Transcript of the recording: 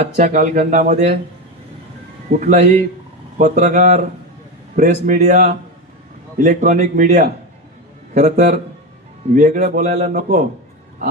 आजच्या कालखंडामध्ये कुठलाही पत्रकार, press media, electronic media खरं तर वेगळं बोलायला नको.